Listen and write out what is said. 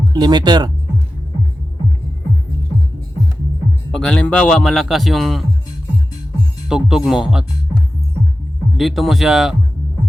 Limiter. Pag halimbawa malakas yung tugtog mo at dito mo siya.